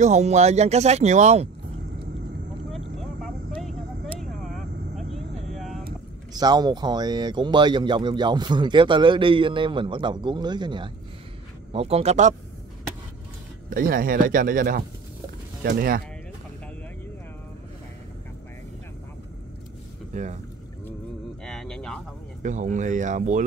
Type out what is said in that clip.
Chú Hùng dân cá sát nhiều không? Sau một hồi cũng bơi vòng vòng vòng vòng kéo tay lưới đi, anh em mình bắt đầu cuốn lưới cả nhà. Một con cá tấp. Để như này hay để trên, để trên được không? Trên đi ha. Yeah. Nhỏ nhỏ thôi. Chú Hùng thì bùa.